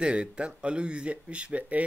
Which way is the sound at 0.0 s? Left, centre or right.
Right.